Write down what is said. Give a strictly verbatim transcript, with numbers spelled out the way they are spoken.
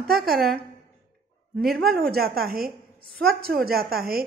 अंतःकरण निर्मल हो जाता है, स्वच्छ हो जाता है।